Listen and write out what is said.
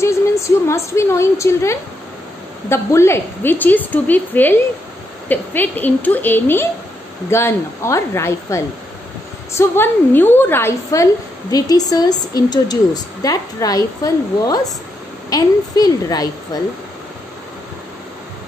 Means you must be knowing, children, the bullet which is to be fit into any gun or rifle. So one new rifle Britishers introduced. That rifle was Enfield rifle.